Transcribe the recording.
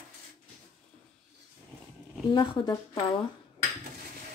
ناخذ الطاوه.